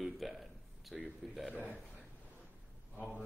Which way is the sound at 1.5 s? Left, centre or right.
Left.